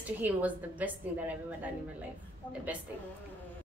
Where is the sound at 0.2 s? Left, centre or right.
Centre.